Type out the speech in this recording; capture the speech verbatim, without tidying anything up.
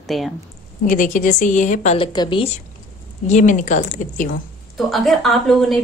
हैं। ये देखिए, जैसे ये है पालक का बीज, ये मैं निकाल देती हूँ। तो अगर आप लोगों ने।